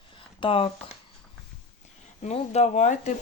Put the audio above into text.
Так. Ну, давайте.